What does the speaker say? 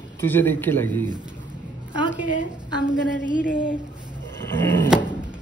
तुझे देख के लगी। Okay, I'm gonna read it.